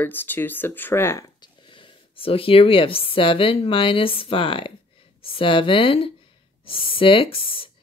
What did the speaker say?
To subtract. So here we have 7 minus 5. 7, 6,